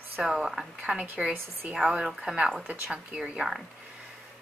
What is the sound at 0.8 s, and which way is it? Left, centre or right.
Speech, centre.